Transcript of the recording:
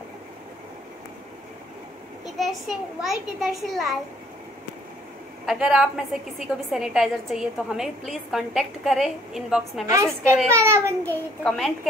इधर से व्हाइट, इधर से लाल। अगर आप में से किसी को भी सैनिटाइजर चाहिए तो हमें प्लीज कांटेक्ट करें, इनबॉक्स में मैसेज करें, आइसक्रीम वाला बन गई। कमेंट।